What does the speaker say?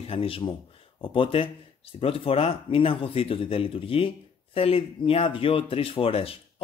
Μηχανισμό. Οπότε στην πρώτη φορά μην αγχωθείτε ότι δεν λειτουργεί, θέλει μια, δυο, τρεις φορές.